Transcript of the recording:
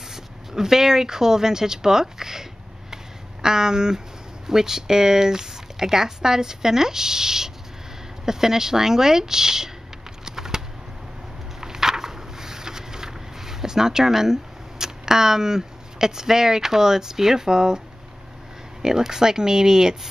Very cool vintage book, which is, I guess that is Finnish, the Finnish language. It's not German. It's very cool. It's beautiful. It looks like maybe it's